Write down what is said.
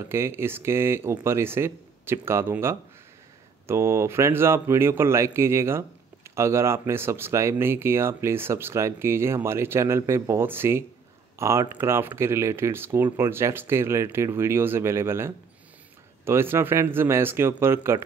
के इसके ऊपर इसे चिपका दूंगा। तो फ्रेंड्स, आप वीडियो को लाइक कीजिएगा, अगर आपने सब्सक्राइब नहीं किया प्लीज़ सब्सक्राइब कीजिए। हमारे चैनल पे बहुत सी आर्ट क्राफ्ट के related, school projects के related videos available हैं। तो इस तरह फ्रेंड्स मैं इसके ऊपर कट।